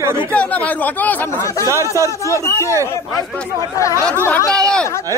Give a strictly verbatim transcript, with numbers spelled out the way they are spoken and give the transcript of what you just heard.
रुके ना भाई, हटो ना सामने से। Sir sir sir रुकिए। अरे तुम हटा।